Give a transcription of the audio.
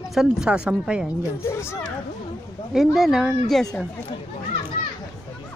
Saan sasampa yan, Jess? Hindi na, Jess. Oh.